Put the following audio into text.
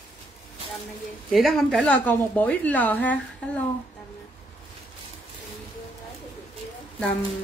Chị đó không trả lời, còn một bộ XL ha. Hello. Đầm.